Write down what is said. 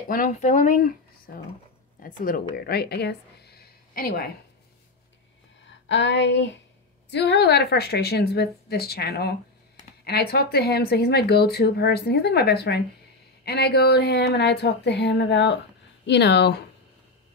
When I'm filming, so that's a little weird, right? I guess. Anyway, I do have a lot of frustrations with this channel, and I talk to him, so he's my go-to person. He's like my best friend. And I go to him and I talk to him about, you know,